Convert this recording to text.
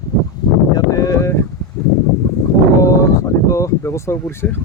ইয়াতে সৌৰ চালিত ব্যৱস্থাও কৰিছে।